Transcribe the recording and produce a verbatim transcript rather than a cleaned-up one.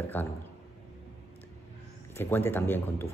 Cercanos. Y que cuente también con tu.